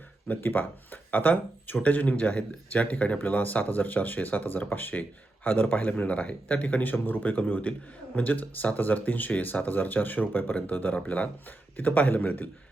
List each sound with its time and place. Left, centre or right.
0.3 s speech: left